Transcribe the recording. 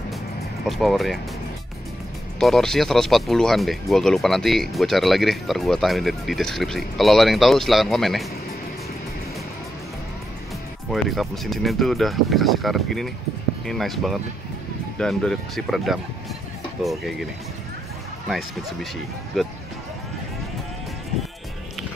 Horsepowernya. Torsinya 140-an deh. Gua agak lupa, nanti gua cari lagi deh, ntar gua tambahin di deskripsi. Kalau lo ada yang tahu silahkan komen ya. Wah, di kap mesin sini tuh udah dikasih karet gini nih. Ini nice banget nih. Dan udah dikasih peredam. Tuh kayak gini. Nice Mitsubishi, good.